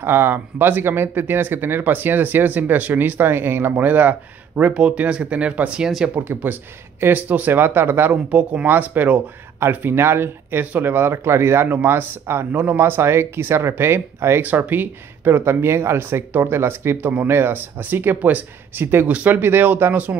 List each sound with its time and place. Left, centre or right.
0.0 s speech: right
5.9 s speech: centre
6.1 s speech: right
8.1 s speech: centre